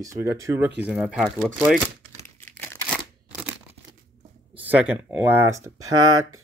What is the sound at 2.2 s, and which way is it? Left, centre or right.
Crumpling, centre.